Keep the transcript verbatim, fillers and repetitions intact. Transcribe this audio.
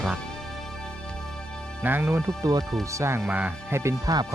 รัก นางนวลทุกตัวถูกสร้างมาให้เป็นภาพ